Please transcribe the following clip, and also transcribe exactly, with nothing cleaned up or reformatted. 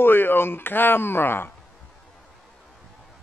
It on camera.